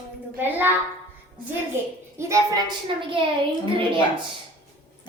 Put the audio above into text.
ಒಂದು ಬೆಲ್ಲ, ಜೀರಿಗೆ ಇದೆ ಫ್ರೆಂಡ್ಸ್ ನಮಗೆ ಇಂಗ್ರೀಡಿಯೆಂಟ್ಸ್.